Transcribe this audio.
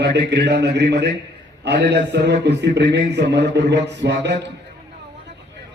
क्रीडा नगरीमध्ये आलेल्या सर्व कुस्ती प्रेमींचं मनपूर्वक स्वागत.